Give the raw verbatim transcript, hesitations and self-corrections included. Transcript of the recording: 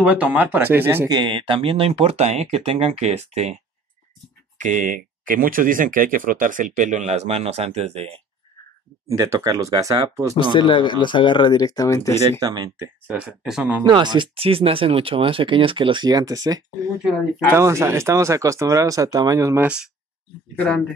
Voy a tomar para que vean Sí, sí, sí. que también no importa, ¿eh? Que tengan que, este, que, que muchos dicen que hay que frotarse el pelo en las manos antes de, de tocar los gazapos. No, no, Usted la- no, no. los agarra directamente así. Directamente. O sea, eso no, no, No, sí, sí nacen mucho más pequeños que los gigantes, ¿eh? Mucho la diferencia. Estamos, a- estamos acostumbrados a tamaños más grandes.